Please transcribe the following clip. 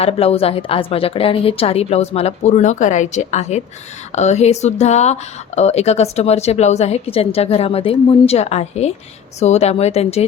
Blouse आहेत आज माझ्याकडे आणि हे चारही ब्लाऊज मला पूर्ण करायचे आहेत. हे सुद्धा एका कस्टमरचे ब्लाऊज आहे की ज्यांच्या घरामध्ये मुंज आहे, सो त्यामुळे त्यांचे.